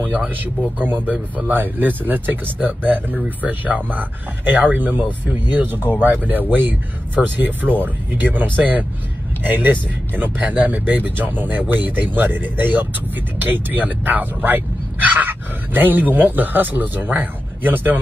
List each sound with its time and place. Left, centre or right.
0.0 s speech: right